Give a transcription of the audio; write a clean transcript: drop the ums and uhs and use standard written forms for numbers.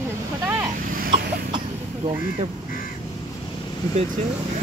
ডগিটা ফুটেছে।